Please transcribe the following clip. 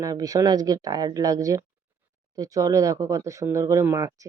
আর ভীষণ আজকে টায়ার্ড লাগছে। তো চলো দেখো কত সুন্দর করে মাখছে।